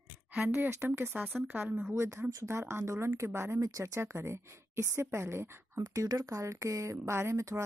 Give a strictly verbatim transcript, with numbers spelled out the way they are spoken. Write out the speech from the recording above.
Henry अष्टम के शासनकाल में हुए धर्म सुधार आंदोलन के बारे में चर्चा करें, इससे पहले हम ट्यूडर काल के बारे में थोड़ा।